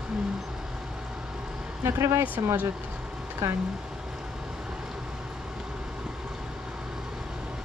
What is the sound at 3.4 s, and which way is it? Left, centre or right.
Speech, right.